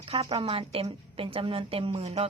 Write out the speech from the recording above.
ค่าประมาณเต็มเป็นจำนวนเต็มหมื่นเรา